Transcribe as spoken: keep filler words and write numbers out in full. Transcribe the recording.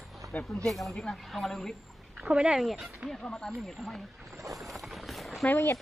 แบบครึ่งเซกนะมึงพิกนะเข้ามาเลยมึงพิก เขาไม่ได้มึงเนี่ย เนี่ยเข้ามาตามไม่เงียบทำไม ไม่มึงเนี่ย